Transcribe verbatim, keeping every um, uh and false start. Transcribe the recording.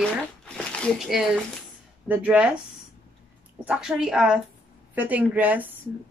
Here, which is the dress. It's actually a fitting dress.